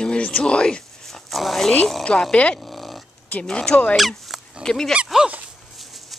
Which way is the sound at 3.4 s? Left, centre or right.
Centre.